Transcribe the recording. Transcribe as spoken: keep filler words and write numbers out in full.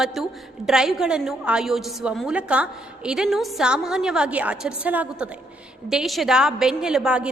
ಮತ್ತು ಡ್ರೈವ್ಗಳನ್ನು ಆಯೋಜಿಸುವ ಮೂಲಕ ಇದನ್ನು ಸಾಮಾನ್ಯವಾಗಿ ಆಚರಿಸಲಾಗುತ್ತದೆ. ದೇಶದ ಬೆನ್ನೆಲುಬಾಗಿ.